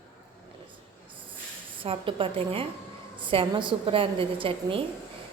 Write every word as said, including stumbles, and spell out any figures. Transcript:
சாப்பிட்டு பார்த்தேங்க, செம சூப்பராக இருந்தது சட்னி.